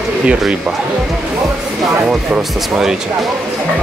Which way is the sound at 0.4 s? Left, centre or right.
Centre.